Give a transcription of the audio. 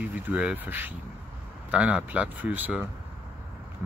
Individuell verschieden. Deiner hat Plattfüße.